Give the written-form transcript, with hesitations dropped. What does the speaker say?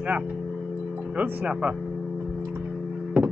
Snap. Good snapper.